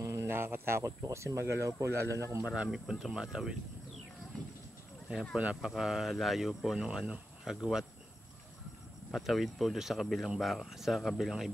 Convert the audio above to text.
Nakakatakot po kasi magalaw po, lalo na kung marami pong tumatawid. Ayan po, napakalayo po nung agwat. Patawid po doon sa kabilang.